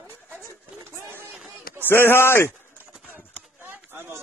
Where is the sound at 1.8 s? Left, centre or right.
Left.